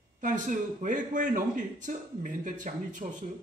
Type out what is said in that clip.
但是回归农地这免的奖励措施。